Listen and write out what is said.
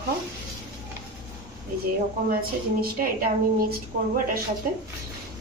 এই যে এরকম আছে জিনিসটা, এটা আমি মিক্সড করব এটার সাথে।